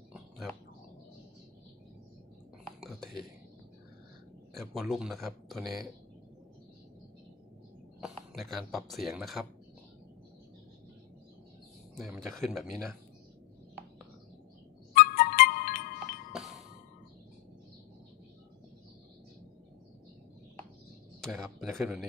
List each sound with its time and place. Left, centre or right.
0.1 s a sound: centre
2.6 s whispering: centre
4.6 s speech: centre
8.0 s speech: centre
11.9 s speech: centre
15.0 s music: left
16.3 s music: centre
21.2 s a sound: centre